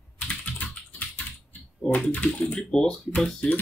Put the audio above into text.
Ordem de pós, que vai ser